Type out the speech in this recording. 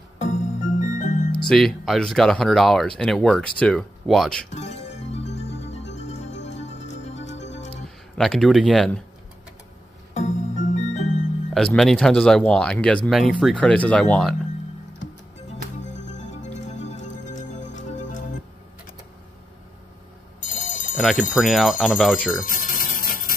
See, I just got $100 and it works too. Watch. And I can do it again. As many times as I want. I can get as many free credits as I want. And I can print it out on a voucher.